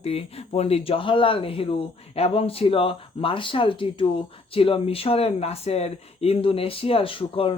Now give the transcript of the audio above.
পণ্ডিত জওহরলাল নেহেরু এবং ছিল মার্শাল টিটু, ছিল মিশরের নাসের, ইন্দোনেশিয়ার সুকর্ণ।